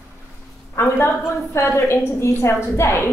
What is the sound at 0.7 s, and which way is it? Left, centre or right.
A woman's voice, left.